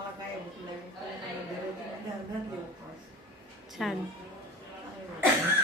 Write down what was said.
मला काय होत नाही, धरले उपवास. छान. चांगलं.